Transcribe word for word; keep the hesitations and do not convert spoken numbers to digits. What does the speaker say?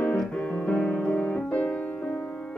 (no speech)